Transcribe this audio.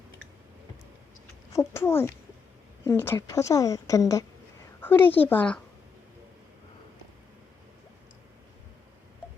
호풍은 잘 펴져야 텐데. 흐르기 봐라.